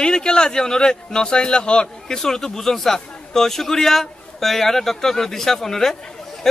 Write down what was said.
Iín kiyólla aziya onore no sainla hoór, kissú onottú buzón sa. Toi cúkuriya, ei añárar Doktor Ruknuddin sáb onore.